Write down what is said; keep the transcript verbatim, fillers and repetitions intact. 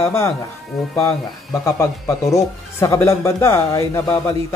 Lamang upang makapagpaturok. Sa kabilang banda ay nababalita